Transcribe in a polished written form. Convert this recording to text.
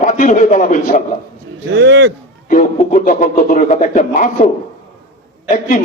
পাতিল হয়ে দাঁড়াবো ইনশাল্লাহ। কেউ পুকুর দখল তো দূরের কথা, একটা মাছও, একটি।